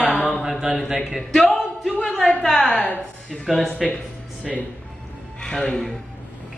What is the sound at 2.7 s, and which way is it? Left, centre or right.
Speech, left.